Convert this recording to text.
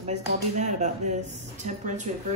Somebody's gonna be mad about this. Temperance reversed.